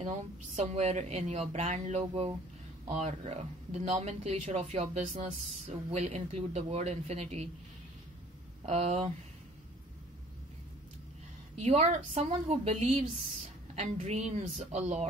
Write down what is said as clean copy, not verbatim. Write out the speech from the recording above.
Somewhere in your brand logo or the nomenclature of your business will include the word infinity. You are someone who believes and dreams a lot.